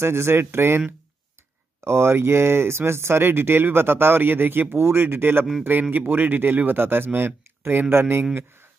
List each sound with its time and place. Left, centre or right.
0.0 s speech: right
1.9 s speech: right